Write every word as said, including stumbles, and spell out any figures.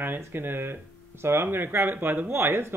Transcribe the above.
And it's gonna, so I'm gonna grab it by the wires.